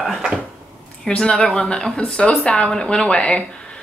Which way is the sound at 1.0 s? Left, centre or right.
Centre.